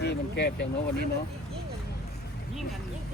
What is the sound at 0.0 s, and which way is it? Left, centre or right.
Speech, left.